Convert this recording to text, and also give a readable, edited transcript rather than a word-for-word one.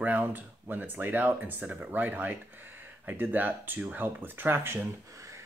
Ground when it's laid out instead of at ride height. I did that to help with traction.